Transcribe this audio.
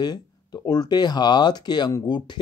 तो उल्टे हाथ के अंगूठे।